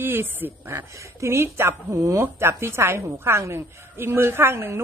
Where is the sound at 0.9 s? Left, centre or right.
Right.